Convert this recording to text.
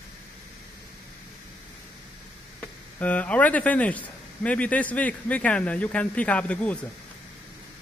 Already finished. Maybe this weekend you can pick up the goods.